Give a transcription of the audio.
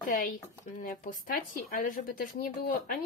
tej postaci, ale żeby też nie było ani